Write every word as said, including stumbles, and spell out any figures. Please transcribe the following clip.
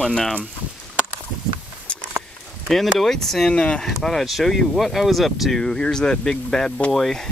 And um, in the Deutz, and uh, thought I'd show you what I was up to. Here's that big bad boy.